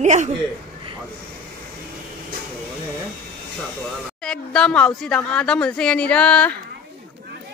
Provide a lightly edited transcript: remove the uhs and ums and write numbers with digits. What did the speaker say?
एकदम हौसी धमाधम हुन्छ यहाँनिर।